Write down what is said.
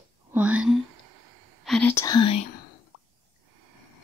One at a time.